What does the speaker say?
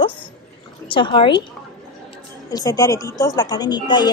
Tahari, el set de aretitos, la cadenita y